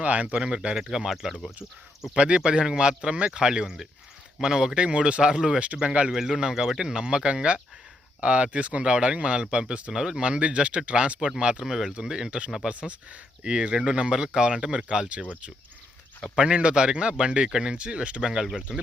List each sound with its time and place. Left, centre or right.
0.0 s speech: right
0.8 s speech: centre
2.1 s speech: right
6.1 s speech: centre; by 8.9 s right
8.9 s speech: right
9.9 s speech: centre
11.6 s speech: centre
16.3 s speech: right
18.3 s speech: centre